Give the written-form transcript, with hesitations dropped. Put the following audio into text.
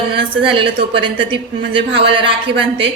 नसतं झालेलं तोपर्यंत ती म्हणजे भावाला राखी बांधते.